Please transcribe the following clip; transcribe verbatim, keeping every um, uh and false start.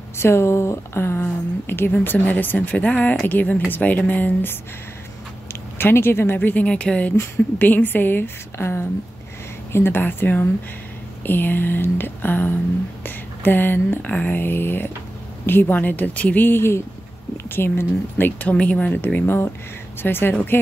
So, um, I gave him some medicine for that. I gave him his vitamins. Kinda gave him everything I could, being safe, um, in the bathroom. And, um, then I, he wanted the T V. He came and like told me he wanted the remote. So I said, okay.